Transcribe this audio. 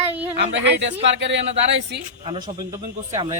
আমরা হেরিটেজ পার্কের এখানে দাঁড়াইছি, আমরা শপিং টপিং করছি, আমরা।